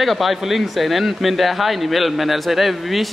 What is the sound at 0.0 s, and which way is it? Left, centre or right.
Speech, centre.